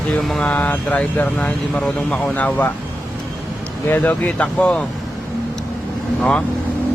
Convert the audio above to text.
Yung mga driver na hindi marunong makunawa. Kaya dogi, takbo. No?